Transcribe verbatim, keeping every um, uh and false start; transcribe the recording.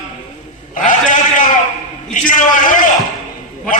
రాజ్యాధికారం ఇచ్చిన వారు ఎవరు?